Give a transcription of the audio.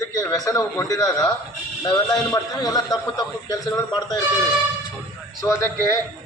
ಇದಕ್ಕೆ ವ್ಯಸನಗೊಂಡಿದಾಗ ನಾವೆಲ್ಲ ಏನು ಮಾಡ್ತೀವಿ? ಎಲ್ಲ ತಪ್ಪು ತಪ್ಪು ಕೆಲಸಗಳನ್ನು ಮಾಡ್ತಾ ಇರ್ತೀವಿ. ಸೊ ಅದಕ್ಕೆ.